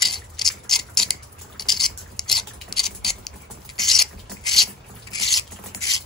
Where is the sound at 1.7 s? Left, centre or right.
Centre.